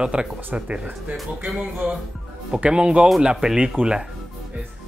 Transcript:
Otra cosa, tierra. Pokémon Go. Pokémon Go, la película. Es.